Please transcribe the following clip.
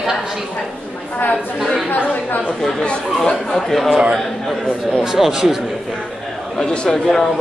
I have too many cosplay Okay, just, okay. Sorry. Oh, excuse me, okay. I just get out of